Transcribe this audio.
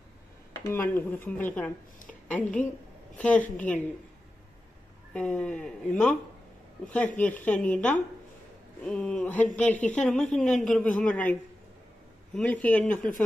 ما نقول لكم بالغرام. عندي كاس ديال الماء وكاس ديال السنيده، وهاد الكيسان هما اللي كنا نديرو بهم الرايب، هما اللي كناكلو.